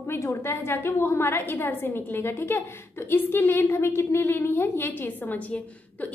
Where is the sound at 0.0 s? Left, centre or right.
Left.